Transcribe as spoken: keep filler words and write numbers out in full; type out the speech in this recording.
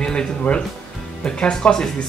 Legend World. The cash cost is